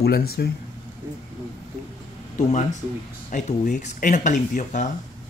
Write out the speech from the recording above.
Bulan, sir? 2 months? 2 weeks. Ay, 2 weeks. Ay, nagpalimpyo ka?